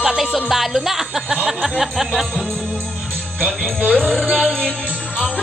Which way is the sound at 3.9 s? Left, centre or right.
Centre.